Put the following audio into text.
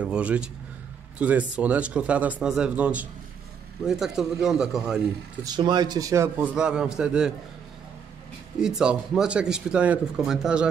Włożyć. Tutaj jest słoneczko, taras na zewnątrz. No i tak to wygląda, kochani. To trzymajcie się, pozdrawiam wtedy. I co? Macie jakieś pytania, to w komentarzach.